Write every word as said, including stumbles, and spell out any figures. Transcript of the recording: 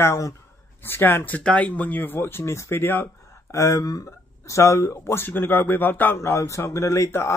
Scan today when you're watching this video. Um, so what's he going to go with? I don't know. So I'm going to leave that up.